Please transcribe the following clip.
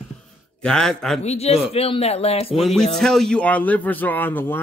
Guys, we just filmed that last video. When we tell you our livers are on the line.